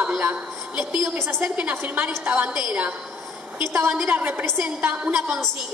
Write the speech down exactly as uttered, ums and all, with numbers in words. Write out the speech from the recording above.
Habla. Les pido que se acerquen a firmar esta bandera. Esta bandera representa una consigna.